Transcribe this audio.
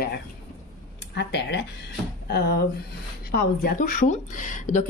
Atëherë, pa u zgjatur shumë, do.